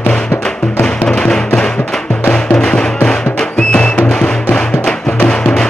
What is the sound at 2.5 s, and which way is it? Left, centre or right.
Music, centre.